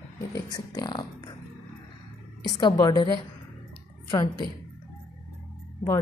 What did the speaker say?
ये देख सकते हैं आप, इसका बॉर्डर है फ्रंट पे।